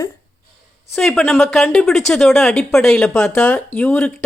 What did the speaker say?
So இப்போ நம்ம கண்டுபிடிச்சதோட அடிப்படையில் பார்த்தா இவருக்கிட்ட.